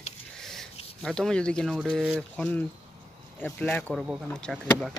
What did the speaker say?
ଆଉ ତମେ ଯଦି କେନ ଗୁଟେ ଫୋନ୍ ଆପ୍ଲାଏ କରବ, କେନ ଚାକରି ବାକରି।